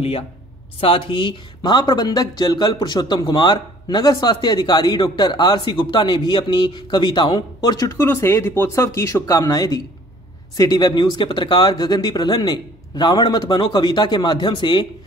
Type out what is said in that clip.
लिया। साथ ही महाप्रबंधक जलकल पुरुषोत्तम कुमार, नगर स्वास्थ्य अधिकारी डॉक्टर RC Gupta ने भी अपनी कविताओं और चुटकुलों से दीपोत्सव की शुभकामनाएं दी। City web news के पत्रकार गगनदीप रल्हन ने रावण मत बनो कविता के माध्यम से।